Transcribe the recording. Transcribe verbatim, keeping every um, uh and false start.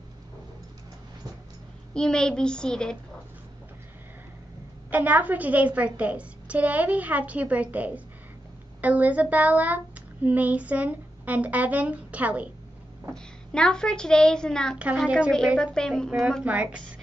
You may be seated. And now for today's birthdays. Today we have two birthdays, Elizabella Mason and Evan Kelly. Now for today's announcement. Come and get your birthday bookmarks.